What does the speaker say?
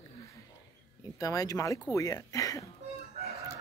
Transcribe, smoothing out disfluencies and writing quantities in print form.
Então é de malicuia.